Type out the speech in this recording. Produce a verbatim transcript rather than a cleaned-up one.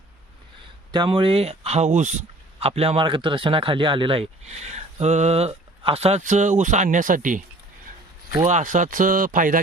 त्यामुळे हा ऊस आपल्या मार्गदर्शनाखाली आलेला आहे. अ, असाच ऊस आणण्यासाठी व असाच फायदा.